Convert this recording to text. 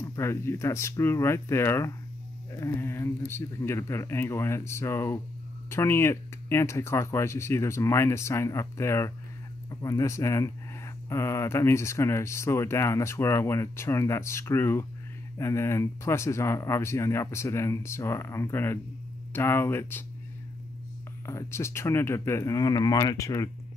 But that screw right there, and let's see if I can get a better angle on it. So turning it anti-clockwise, you see there's a minus sign up there, up on this end. That means it's going to slow it down. That's where I want to turn that screw. And then plus is obviously on the opposite end. So I'm going to dial it, just turn it a bit, and I'm going to monitor.